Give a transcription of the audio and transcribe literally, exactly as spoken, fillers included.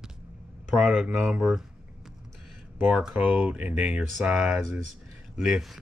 Product number, barcode, and then your sizes. Lift.